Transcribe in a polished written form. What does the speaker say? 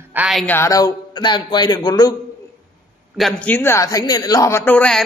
Ai ngờ đâu đang quay được một lúc gần 9 giờ thánh này lại lò mặt đâu ra.